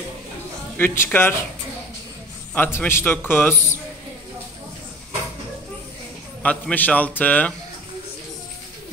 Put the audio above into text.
3 çıkar. 69. 66.